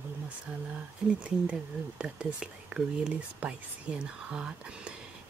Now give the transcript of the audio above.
Masala, anything that is like really spicy and hot.